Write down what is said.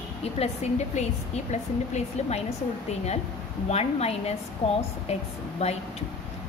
ഈ പ്ലസിന്റെ പ്ലേസിൽ മൈനസ് കൊടുത്തു കഴിഞ്ഞാൽ 1 minus cos x by 2.